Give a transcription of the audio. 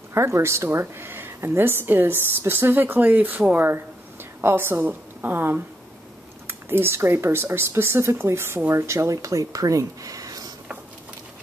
Hardware store. And this is specifically for, also, these scrapers are specifically for Gelli plate printing.